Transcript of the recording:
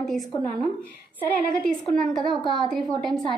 తీసుకున్నాను. సరే ఎలాగ తీసుకున్నాను కదా, ఒక 3-4 టైమ్స్.